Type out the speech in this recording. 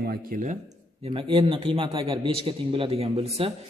Vakili. Demak, n ni qiymati agar 5 ga teng bo'ladigan bo'lsa,